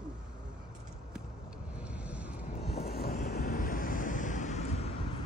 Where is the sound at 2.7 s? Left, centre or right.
Left.